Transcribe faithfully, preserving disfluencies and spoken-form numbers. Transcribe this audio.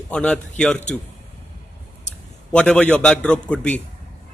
On earth here too. Whatever your backdrop could be.